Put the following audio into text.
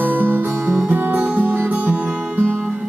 (no speech)